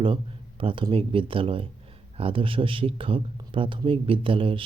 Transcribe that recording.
প্রাথমিক বিদ্যালয়। আদর্শ শিক্ষক প্রাথমিক বিদ্যালয়ের।